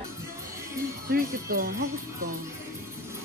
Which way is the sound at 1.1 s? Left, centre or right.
Right.